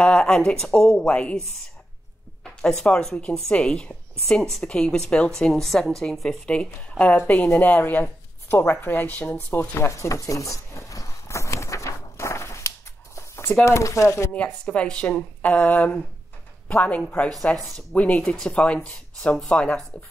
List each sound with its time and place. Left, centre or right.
0.0 s a sound: centre
0.5 s a woman's voice: centre
2.4 s a woman's voice: centre; by 9.4 s left
9.5 s speech: left
9.9 s a sound: left
13.7 s speech: left
14.3 s a woman's voice: left